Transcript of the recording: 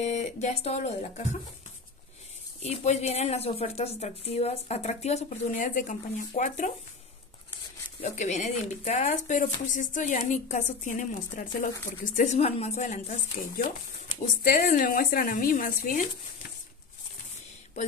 Ya es todo lo de la caja. Y pues vienen las ofertas atractivas, atractivas oportunidades de campaña 4. Lo que viene de invitadas, pero pues esto ya ni caso tiene mostrárselos porque ustedes van más adelantadas que yo. Ustedes me muestran a mí más bien. Pues.